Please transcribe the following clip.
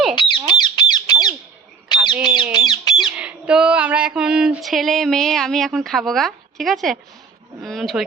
হ্যাঁ খাবে। তো আমরা এখন ছেলে মেয়ে আমি এখন খাবো গা, ঠিক আছে? ঝোল।